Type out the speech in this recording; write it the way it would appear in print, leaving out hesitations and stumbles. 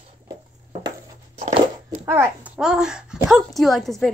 Alright, well, hope you like this video.